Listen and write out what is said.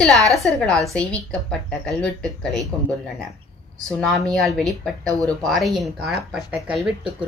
சில அரசர்களால் செய்விக்கப்பட்ட கல்வெட்டுக்களை கொண்டுள்ளன. சுனாமியால் வெளிப்பட்ட ஒரு பாறையின் காணப்பட்ட கல்வெட்டு.